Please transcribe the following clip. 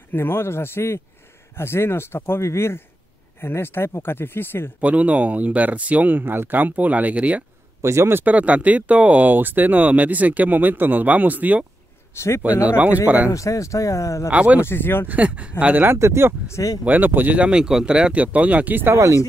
Ni modos, así nos tocó vivir en esta época difícil. Pone uno inversión al campo, la alegría. Pues yo me espero tantito, o usted no me dice en qué momento nos vamos, tío. Sí, pues nos vamos para... Ustedes, estoy a la disposición. Bueno. Adelante, tío. Sí. Bueno, pues yo ya me encontré a tío Toño. Aquí estaba limpiando.